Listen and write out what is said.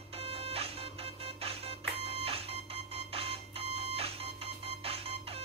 (no speech)